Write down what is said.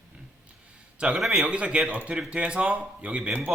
자, 그러면 여기서 get attribute에서 여기 멤버.